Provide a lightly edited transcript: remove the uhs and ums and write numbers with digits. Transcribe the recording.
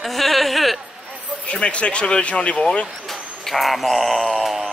She makes extra virgin olive oil. Come on.